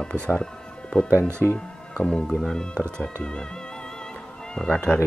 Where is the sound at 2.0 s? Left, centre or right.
Left.